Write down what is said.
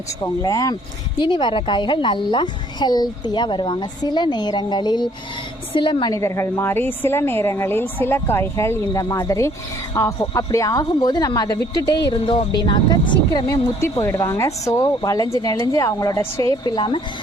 வச்சுக்கோங்களேன். இனி வர்ற காய்கள் நல்லா ஹெல்த்தியாக வருவாங்க. சில நேரங்களில் சில மனிதர்கள் மாறி சில நேரங்களில் சில காய்கள் இந்த மாதிரி ஆகும். அப்படி ஆகும்போது நம்ம அதை விட்டுட்டே இருந்தோம் அப்படின்னாக்கா சீக்கிரமே முத்தி போயிடுவாங்க. ஸோ வளைஞ்சு நெளிஞ்சு அவங்களோட ஷேப் இல்லாமல்.